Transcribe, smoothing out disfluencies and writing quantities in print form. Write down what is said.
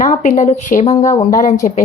నా పిల్లలు క్షేమంగా ఉండాలని చెప్పి.